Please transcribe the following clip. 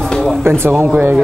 Penso comunque che